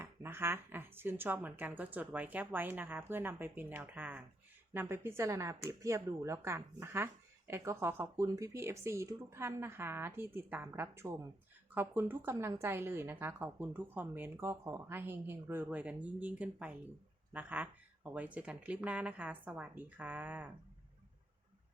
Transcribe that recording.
นะคะอ่ะชื่นชอบเหมือนกันก็จดไว้แคปไว้นะคะ เพื่อนำไปเป็นแนวทางนำไปพิจารณาเปรียบเทียบดูแล้วกันนะคะแอดก็ขอขอบคุณพี่ๆ FC ทุกๆท่านนะคะ ที่ติดตามรับชม ขอบคุณทุกกำลังใจเลยนะคะ ขอบคุณทุกคอมเมนต์ก็ขอให้เฮงๆรวยๆกันยิ่งๆขึ้นไปเลยนะคะ เอาไว้เจอกันคลิปหน้านะคะ สวัสดีค่ะ